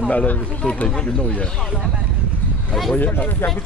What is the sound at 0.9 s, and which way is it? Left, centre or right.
Speech, centre.